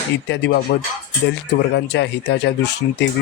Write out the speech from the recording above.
इत्यादीबाबत दलित वर्गांच्या हिताच्या दृष्टीने ते.